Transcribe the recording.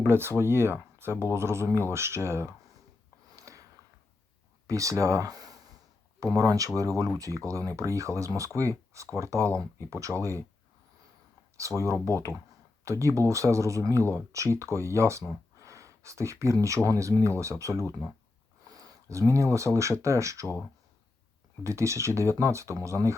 Роблять своє, це було зрозуміло ще після помаранчевої революції, коли вони приїхали з Москви з кварталом і почали свою роботу. Тоді було все зрозуміло, чітко і ясно. З тих пір нічого не змінилося абсолютно. Змінилося лише те, що в 2019-му за них